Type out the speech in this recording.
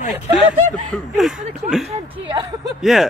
I catch the poop. It's for the content, Tio. Yeah.